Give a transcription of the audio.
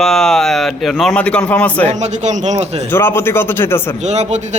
নর্মাদি কনফার্ম আছে? নর্মাদি কনফার্ম আছে। জোড়াপতি কত চাইতেছেন? জোড়াপতি।